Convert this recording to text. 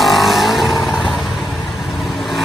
(no speech)